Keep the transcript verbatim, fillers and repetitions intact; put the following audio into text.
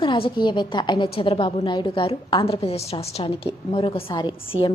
రాజకీయవేత్త అయిన చంద్రబాబు నాయుడు గారు ఆంధ్రప్రదేశ్ రాష్ట్రానికి మరొకసారి సీఎం.